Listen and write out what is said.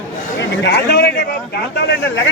గాలి.